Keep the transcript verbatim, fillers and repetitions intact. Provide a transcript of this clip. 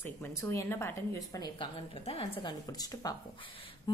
Segment. So என்ன pattern use பண்ணியிருக்காங்கன்றத answer கண்டுபிடிச்சிட்டு பார்ப்போம்.